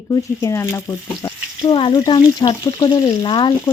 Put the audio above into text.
Chicken রান্না করতে পারো। তো আলুটা আমি ছটপট করে লাল করে।